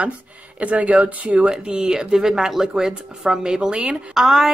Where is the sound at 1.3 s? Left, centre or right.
Right.